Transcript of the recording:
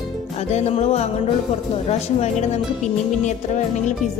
അത് നമ്മൾ വാങ്ങേണ്ടുള്ളൂ പുറത്തുനിന്ന്. ഒരു പ്രാവശ്യം വാങ്ങിയിട്ട് നമുക്ക് പിന്നെയും പിന്നെയും എത്ര വേണമെങ്കിലും പിസ്സ.